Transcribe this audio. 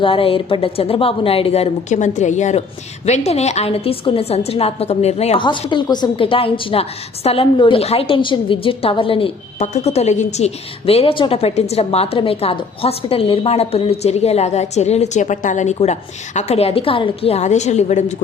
ద్వారా ఏర్పడ్డ చంద్రబాబు నాయుడు గారు ముఖ్యమంత్రి అయ్యారు. వెంటనే ఆయన తీసుకున్న సంచలనాత్మక నిర్ణయం హాస్పిటల్ కోసం కేటాయించిన స్థలంలోని హైటెన్షన్ విద్యుత్ టవర్లని పక్కకు తొలగించి వేరే చోట పెట్టించడం మాత్రమే కాదు, హాస్పిటల్ నిర్మాణ పనులు జరిగేలాగా చర్యలు చేపట్టాలని కూడా అక్కడి అధికారులకి ఆదేశాలు ఇవ్వడం.